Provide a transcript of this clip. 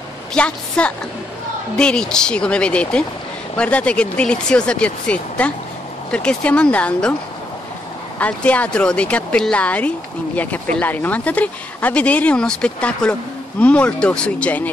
Piazza dei Ricci, come vedete. Guardate che deliziosa piazzetta, perché stiamo andando al Teatro dei Cappellari, in via Cappellari 93, a vedere uno spettacolo molto sui generis.